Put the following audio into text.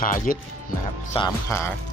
ขายึดนะครับ3ขา